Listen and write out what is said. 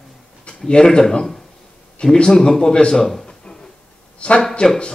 예를 들어 김일성 헌법에서 사적